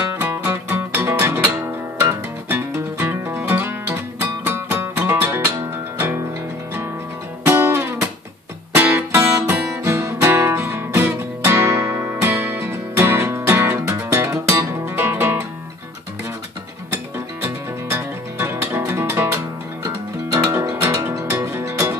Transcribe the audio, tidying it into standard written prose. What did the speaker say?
(no speech)